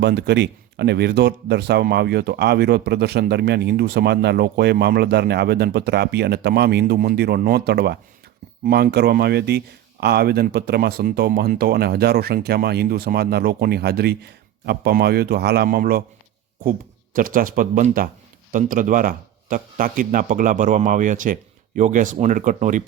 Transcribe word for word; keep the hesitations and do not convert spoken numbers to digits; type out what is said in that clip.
બંધ કરી અને વિરોધ દર્શાવવામાં આવ્યો હતો. આ વિરોધ પ્રદર્શન દરમિયાન હિન્દુ સમાજના લોકોએ મામલતદારને આવેદનપત્ર આપી અને તમામ હિન્દુ મંદિરો ન તોડવા માંગ કરવામાં આવી હતી. આ આવેદનપત્રમાં સંતો, મહંતો અને હજારો સંખ્યામાં હિન્દુ સમાજના લોકોની હાજરી આપવામાં આવી હતું. હાલ આ મામલો ખૂબ ચર્ચાસ્પદ બનતા તંત્ર દ્વારા તાકીદના પગલાં ભરવામાં આવ્યા છે. યોગેશ ઉનડકટનો રિપોર્ટ.